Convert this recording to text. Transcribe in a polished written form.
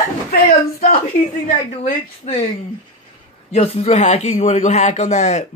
Fam, stop using that glitch thing. Yo, since we're hacking, you want to go hack on that?